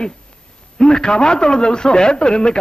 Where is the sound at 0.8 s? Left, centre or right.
Left.